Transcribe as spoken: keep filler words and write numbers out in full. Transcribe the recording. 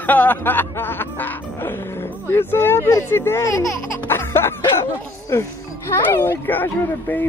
You're so happy to see Daddy. Hi. Oh my gosh, what a baby.